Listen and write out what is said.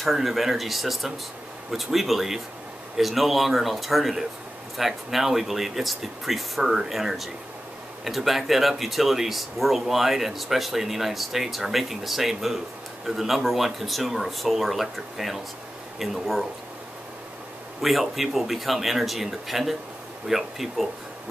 Alternative energy systems, which we believe is no longer an alternative. In fact, now we believe it's the preferred energy. And to back that up, utilities worldwide, and especially in the United States, are making the same move. They're the #1 consumer of solar electric panels in the world. We help people become energy independent. We help people